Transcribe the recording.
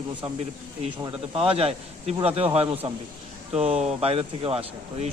মোসাম্বির এই সময়টাতে পাওয়া যায়, ত্রিপুরাতেও হয় মোসাম্বি, তো বাইরের থেকেও আসে। তো এই